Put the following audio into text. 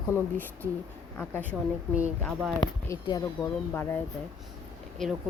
কখনো বৃষ্টি, আকাশে অনেক মেঘ, আবার এটি আরও গরম বাড়ায় দেয় এরকম।